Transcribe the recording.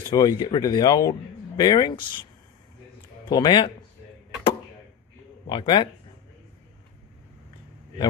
So you get rid of the old bearings, pull them out like that. They